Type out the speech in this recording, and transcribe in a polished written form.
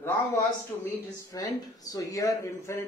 Ram was to meet his friend. So here infinitive.